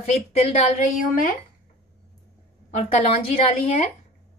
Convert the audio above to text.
सफ़ेद तिल डाल रही हूँ मैं और कलौंजी डाली है।